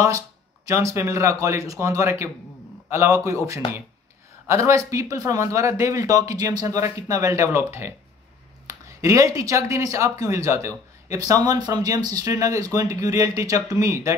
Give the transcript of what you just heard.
Last chance पे मिल रहा college, उसको हंदवारा के अलावा कोई ऑप्शन नहीं है। Otherwise people from Handwara they will talk कि जीएमसी हंदवारा कितना वेल डेवलप्ड है। रियलिटी चेक देने से आप क्यों हिल जाते हो? If someone from GMC Srinagar is going to give reality check to me that